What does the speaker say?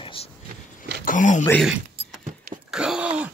Come on, baby. Come on.